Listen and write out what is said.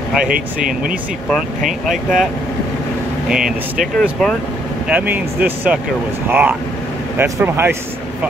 I hate seeing, when you see burnt paint like that and the sticker is burnt, that means this sucker was hot. That's from